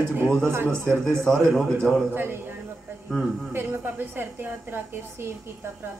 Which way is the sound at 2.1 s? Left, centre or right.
Right.